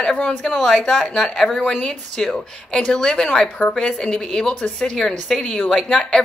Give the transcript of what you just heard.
Everyone's going to like that. Not everyone needs to. And to live in my purpose and to be able to sit here and to say to you, like, not